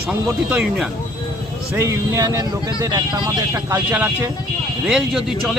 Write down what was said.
সংগঠিত ইউনিয়ন, সেই ইউনিয়নের লোকেদের একটা আমাদের একটা কালচার আছে, রেল যদি চলে।